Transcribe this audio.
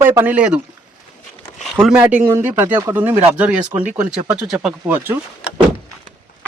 పని లేదు, full matting ఉంది, ప్రతి ఒక్కటి ఉంది. మీరు అబ్జర్వ్ చేసుకోండి. కొన్ని చెప్పచ్చు, చెప్పకపోవచ్చు.